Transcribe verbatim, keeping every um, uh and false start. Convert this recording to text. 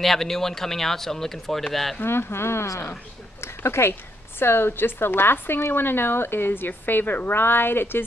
They have a new one coming out, so I'm looking forward to that. Mm-hmm. So. Okay, so just the last thing we want to know is your favorite ride at Disney.